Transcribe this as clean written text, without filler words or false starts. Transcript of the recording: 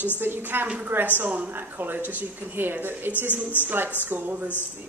Is that you can progress on at college, as you can hear, that it isn't like school. There's